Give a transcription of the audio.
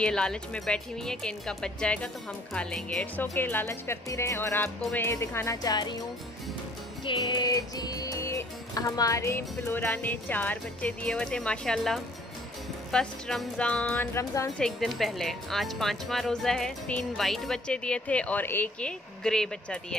ये लालच में बैठी हुई है कि इनका बच जाएगा तो हम खा लेंगे। It's okay, लालच करती रहें। और आपको मैं ये दिखाना चाह रही हूँ कि जी हमारे फ्लोरा ने 4 बच्चे दिए हुए थे माशाल्लाह। फर्स्ट रमज़ान से एक दिन पहले, आज 5वां रोज़ा है। 3 वाइट बच्चे दिए थे और एक ये ग्रे बच्चा दिया।